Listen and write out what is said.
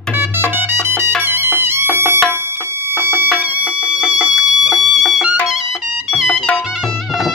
(no speech)